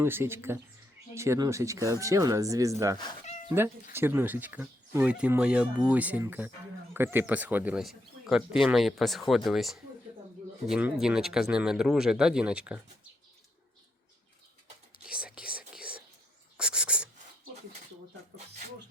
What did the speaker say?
Чернушечка. Чернушечка вообще у нас звезда. Да, Чернушечка? Ой, ты моя бусинка. Коти посходились. Коти мої посходились. Діночка з ними дружить, да, Діночка? Киса, киса, киса. Кс-кс-кс. Вот и все, вот так вот сложно.